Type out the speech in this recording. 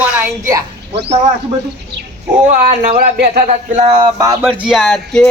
આઈને ગયા. પોતાવા શું બધું? ઓ, આ નવરા બેઠા હતા, પેલા બાબરજી આયા કે.